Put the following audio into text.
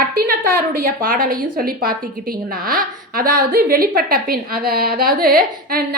பட்டினத்தாருடைய பாடலையும் சொல்லி பார்த்துக்கிட்டிங்கன்னா, அதாவது வெளிப்பட்ட பின், அதாவது.